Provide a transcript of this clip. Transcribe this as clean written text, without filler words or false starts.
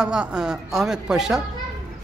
Ahmet Paşa.